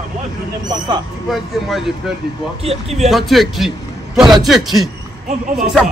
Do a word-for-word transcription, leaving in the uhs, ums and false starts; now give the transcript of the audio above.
Moi, je n'aime pas ça. Tu penses que moi j'ai peur de toi? Qui, qui vient? Toi, tu es qui? Toi là, tu es qui? On, on va Ça.